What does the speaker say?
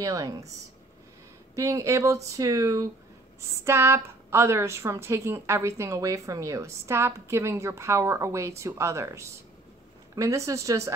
Feelings. Being able to stop others from taking everything away from you. Stop giving your power away to others. I mean, this is just,